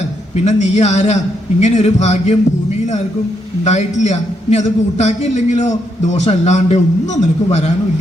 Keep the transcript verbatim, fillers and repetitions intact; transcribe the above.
പിന്നെ നീ ആരാ? ഇങ്ങനെ ഒരു ഭാഗ്യം ഭൂമിയിൽ ആർക്കും ഉണ്ടായിട്ടില്ല. ഇനി അത് കൂട്ടാക്കിയില്ലെങ്കിലോ ദോഷമല്ലാണ്ട് ഒന്നും നിനക്ക് വരാനുമില്ല.